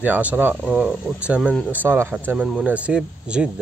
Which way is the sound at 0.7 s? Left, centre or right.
Centre.